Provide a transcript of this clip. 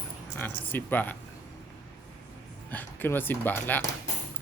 10 บาท ขึ้นมา 10 บาทแล้ว